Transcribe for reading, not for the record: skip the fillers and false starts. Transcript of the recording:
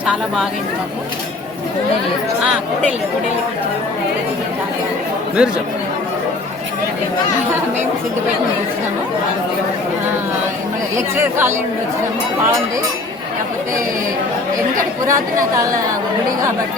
చాలా బాగైంది మాకు. కూడెల్లికి వచ్చాము. మీరు చెప్పండి. మేము సిద్దిపేట నుండి వచ్చినాము. లెక్చరర్ కాలనీ నుండి వచ్చినాము. బాగుంది. కాకపోతే ఎందుకంటే పురాతన కాల గుడి కాబట్టి.